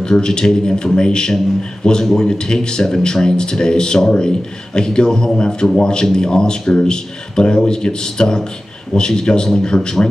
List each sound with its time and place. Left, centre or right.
0.0 s speech: centre